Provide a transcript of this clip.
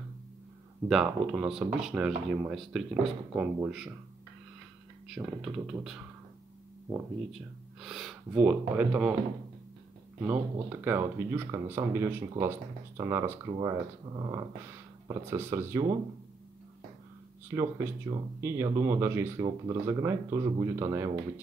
Да, вот у нас обычный HDMI. Смотрите, насколько он больше, чем вот этот вот. Вот, видите? Вот, поэтому, ну, вот такая вот видюшка, на самом деле очень классная. То есть она раскрывает процессор Xeon с легкостью. И я думаю, даже если его подразогнать, тоже будет она его вытягивать.